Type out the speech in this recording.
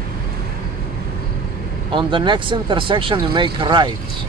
On the next intersection you make right.